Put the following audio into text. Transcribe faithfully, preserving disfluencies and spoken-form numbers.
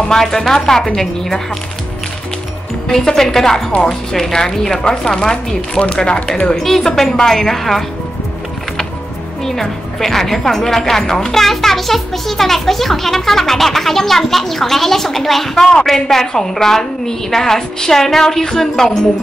ออกมาจะหน้าตาเป็นอย่างนี้นะคะ อันนี้จะเป็นกระดาษห่อเฉยๆนะนี่แล้วก็สามารถบีบบนกระดาษได้เลย นี่จะเป็นใบนะคะ นี่นะไปอ่านให้ฟังด้วยละกันเนาะ ร้าน Star Wishes Squishy จำหน่าย Squishy ของแท้นำเข้าหลากหลายแบบราคาย่อมเยาและมีของแท้ให้เลือกชมกันด้วยค่ะ ก็เป็นแบรนด์ของร้านนี้นะคะ Channel ที่ขึ้นตรงมุม